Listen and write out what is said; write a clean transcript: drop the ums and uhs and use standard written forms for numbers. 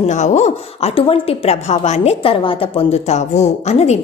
అటువంటి ప్రభావాన్ని తర్వాత పొందుతావు అన్నది.